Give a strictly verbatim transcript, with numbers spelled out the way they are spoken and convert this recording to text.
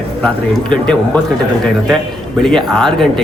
ರಾತ್ರಿ ಎಂಟು ಗಂಟೆ ಒಂಬತ್ತು ಗಂಟೆ ತನಕ ಇರುತ್ತೆ. ಬೆಳಿಗ್ಗೆ ಆರು ಗಂಟೆಗೆ.